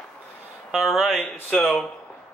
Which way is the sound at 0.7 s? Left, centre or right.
Centre.